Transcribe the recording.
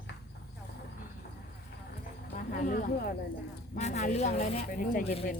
มาหาเรื่อง มาหาเรื่องเลยเนี่ย ใจเย็นๆ